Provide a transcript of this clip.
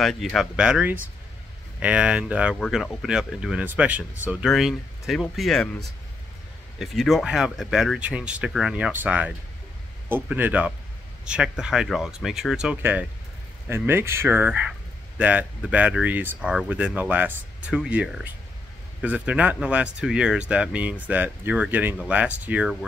You have the batteries, and we're going to open it up and do an inspection. So during table PMs, if you don't have a battery change sticker on the outside, open it up, check the hydraulics, make sure it's okay, and make sure that the batteries are within the last 2 years. Because if they're not in the last 2 years, that means that you are getting the last year.